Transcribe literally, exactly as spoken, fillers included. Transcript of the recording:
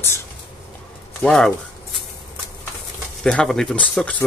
Wow. They haven't even stuck to